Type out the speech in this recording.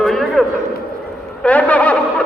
হয়ে গেছে।